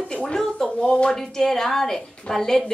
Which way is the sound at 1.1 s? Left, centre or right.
Centre.